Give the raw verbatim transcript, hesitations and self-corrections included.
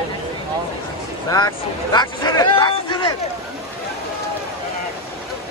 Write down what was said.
Max, Max is in it! Max is in it!